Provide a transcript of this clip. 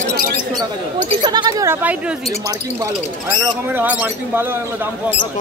2500 টাকা জোড়া। 2500 টাকা জোড়া পাইড রোজি। মার্কিং ভালো, অনেক রকমের হয়, মার্কিং ভালো, অনেক দাম কম।